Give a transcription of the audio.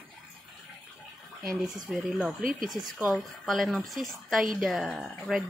And this is very lovely. This is called Phalaenopsis Taida Red